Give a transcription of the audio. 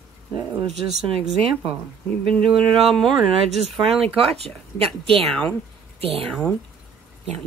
That was just an example. You've been doing it all morning. I just finally caught you. Now, down, down. Now,